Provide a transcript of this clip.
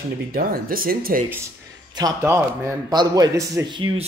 To be done. This intake's top dog, man. By the way, this is a Hughes.